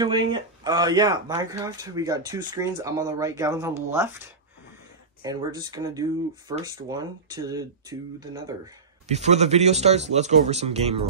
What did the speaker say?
Doing, yeah, Minecraft. We got two screens. I'm on the right, Gavin's on the left. And we're just gonna do first one to the Nether. Before the video starts, let's go over some game rules.